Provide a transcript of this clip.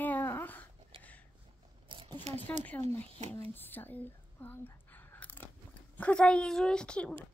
Yeah. First time showing my hair in so long. Because I usually keep